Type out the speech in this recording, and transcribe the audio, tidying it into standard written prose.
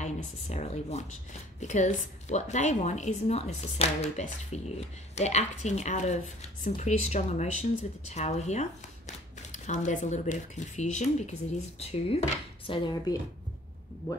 Necessarily want, because what they want is not necessarily best for you. They're acting out of some pretty strong emotions with the Tower here. There's a little bit of confusion because it is two, so they're a bit, what